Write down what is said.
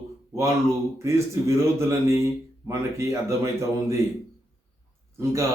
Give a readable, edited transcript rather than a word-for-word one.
వాళ్ళు క్రీస్తు విరోధులని మనకి అర్థమవుతూ ఉంది. ఇంకా.